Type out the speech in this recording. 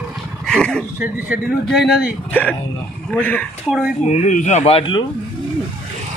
Shed loose అయినది. ముందు చూసిన బాటిలు.